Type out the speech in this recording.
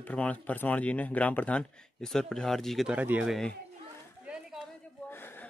फरसवाण जी ने ग्राम प्रधान ईश्वर प्रहार जी के द्वारा दिया गया है।